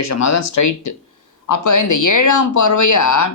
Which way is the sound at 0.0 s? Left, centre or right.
Left.